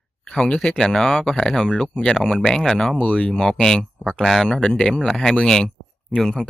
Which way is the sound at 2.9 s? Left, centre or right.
Left.